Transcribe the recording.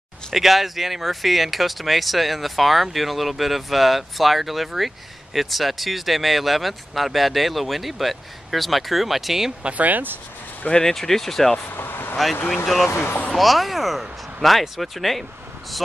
Hey guys, Danny Murphy in Costa Mesa in the farm doing a little bit of flyer delivery. It's Tuesday, May 11th. Not a bad day, a little windy, but here's my crew, my team, my friends. Go ahead and introduce yourself. I'm doing delivery flyers. Nice. What's your name?